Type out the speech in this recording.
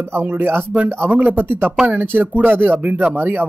அவங்களுடைய ஹஸ்பண்ட் அவங்கள பத்தி தப்பா நினைச்சிடக்கூடாது அப்படின்ற மாதிரி.